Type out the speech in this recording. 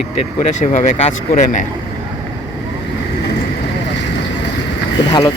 Dictate করে সেভাবে কাজ করে নেয়। তো ভালো।